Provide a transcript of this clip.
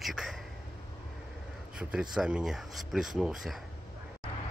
С утреца меня всплеснулся.